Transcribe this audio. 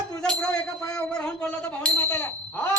तुळजापुराव एका पाया उभा राहून बोलला होता भवानी माताला. हा.